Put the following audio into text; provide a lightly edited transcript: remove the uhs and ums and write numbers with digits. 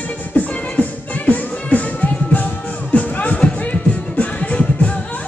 From the creek to the.